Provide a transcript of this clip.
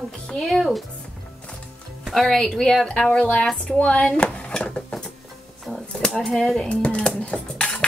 Cute. All right, we have our last one. So let's go ahead and